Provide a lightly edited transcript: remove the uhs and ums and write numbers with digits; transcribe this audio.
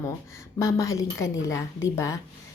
Mo, mamahalin ka nila, 'di ba?